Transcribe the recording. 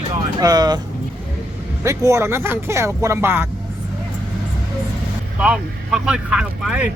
เออ ไม่กลัวหรอกนะทางแคบกลัวลำบาก ต้องค่อยๆคลานออกไป